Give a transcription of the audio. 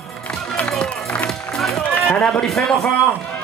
Han er på de 45.